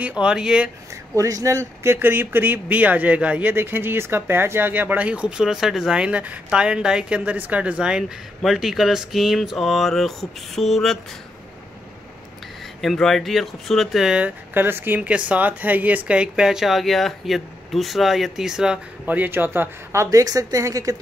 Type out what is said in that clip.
और ये ओरिजिनल के करीब करीब भी आ जाएगा। ये देखें जी, इसका पैच आ गया, बड़ा ही खूबसूरत सा डिज़ाइन है, tie and die के अंदर इसका design, multi colour schemes और ख़ूबसूरत एम्ब्रॉयडरी और ख़ूबसूरत कलर स्कीम के साथ है। ये इसका एक पैच आ गया, ये दूसरा, ये तीसरा और ये चौथा। आप देख सकते हैं कि कितना।